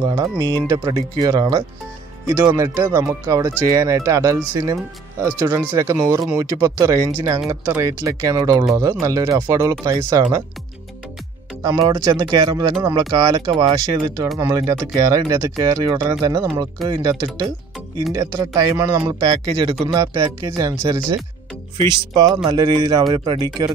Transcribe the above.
കാണാം. മീനിന്റെ പെഡിക്യൂറാണ് ഇത്. വന്നിട്ട് നമുക്ക് അവിടെ ചെയ്യാനായിട്ട് അഡൽട്സിനും സ്റ്റുഡൻസിനൊക്കെ 100 110 റേഞ്ചിന് അങ്ങനത്തെ റേറ്റിലൊക്കെയാണ് ഇവിടെ ഉള്ളത്. നല്ലൊരു അഫോർഡബിൾ പ്രൈസാണ്. നമ്മളവിടെ ചെന്ന് കയറുമ്പോൾ തന്നെ നമ്മളെ കാലൊക്കെ വാഷ് ചെയ്തിട്ട് വേണം നമ്മൾ ഇതിന്റെ അകത്ത് കയറാൻ. ഇതിന്റെ അകത്ത് കയറിയ ഉടനെ തന്നെ നമ്മൾക്ക് ഇതിന്റെ അകത്തിട്ട് ഇതിന്റെ എത്ര ടൈമാണ് നമ്മൾ പാക്കേജ് എടുക്കുന്നത്, ആ പാക്കേജ് അനുസരിച്ച് ഫിഷ് സ്പാ നല്ല രീതിയിൽ അവർ പെഡിക്യൂർ.